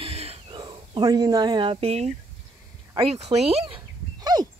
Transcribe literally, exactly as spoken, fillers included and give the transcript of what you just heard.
Are you not happy? Are you clean? Hey.